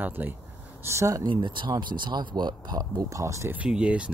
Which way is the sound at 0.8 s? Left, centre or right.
Right.